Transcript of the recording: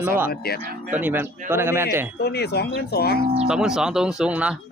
บ่ 27,000 ตัวนี้แม่น ตัวนั้นก็แม่นเต้ ตัวนี้ 22,000 22,000 ตัวสูงๆ เนาะ